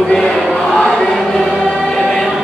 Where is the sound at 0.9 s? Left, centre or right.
Centre.